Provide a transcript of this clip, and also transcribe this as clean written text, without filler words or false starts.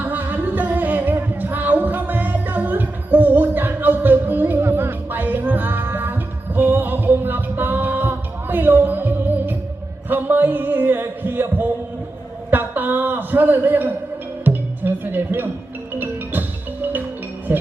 หารแน่ชาวขแมเจอกูจะเอาตึก ไปหา พ่อคงหลับตาไม่ลง ทำไม เคลียร์พง จากตา เชิญเลยได้ยังไง เชิญเสด็จพี่